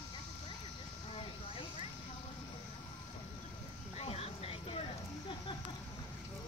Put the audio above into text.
Got the weather just right. No rain. Hey, I'll take it.